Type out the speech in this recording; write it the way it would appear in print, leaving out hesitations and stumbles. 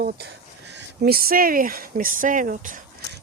От місцеві от.